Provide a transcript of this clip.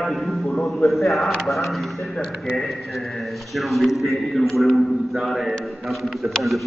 Il gruppo No 2FA banalmente perché c'erano degli utenti che non volevano utilizzare l'autenticazione due.